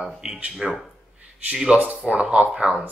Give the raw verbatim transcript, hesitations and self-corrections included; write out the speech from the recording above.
Each meal. She lost four and a half pounds.